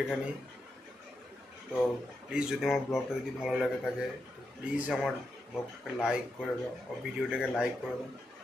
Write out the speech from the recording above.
এখানেই। তো প্লিজ যদি আমার ব্লগটা যদি ভালো লাগে থাকে, তো প্লিজ আমার ব্লগটাকে লাইক করে দাও, ভিডিওটাকে লাইক করে দাও।